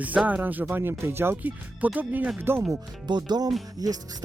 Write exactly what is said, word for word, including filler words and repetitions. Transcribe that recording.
Zaaranżowaniem tej działki, podobnie jak domu, bo dom jest w